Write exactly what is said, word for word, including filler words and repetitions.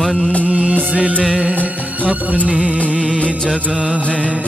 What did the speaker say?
मंजिलें अपनी जगह हैं।